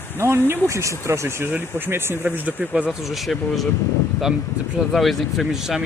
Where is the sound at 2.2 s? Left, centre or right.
Right.